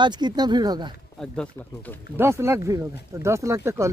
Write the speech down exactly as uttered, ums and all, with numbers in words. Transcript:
आज कितना भीड़ होगा? आज दस लाख लोगों का भीड़। दस लाख भीड़ होगा। तो दस लाख तो कल।